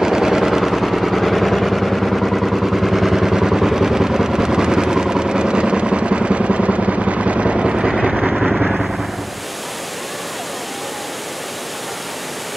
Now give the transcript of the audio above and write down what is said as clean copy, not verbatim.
(no speech)